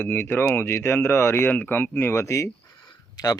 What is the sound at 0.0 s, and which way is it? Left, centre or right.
Speech, left.